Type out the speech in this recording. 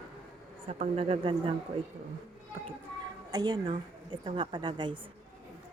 Sa pang nagagandahan ko ito. Pakit. Ayan, no. Ito nga pala, guys.